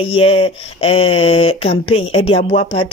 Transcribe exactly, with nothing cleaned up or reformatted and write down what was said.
Ɛyɛ ɛɛ campaign ɛde aboa party.